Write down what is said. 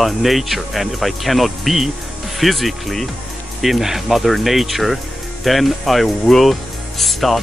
Nature. And if I cannot be physically in Mother Nature, then I will start.